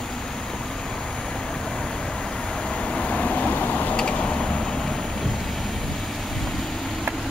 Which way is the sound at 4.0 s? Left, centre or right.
Left.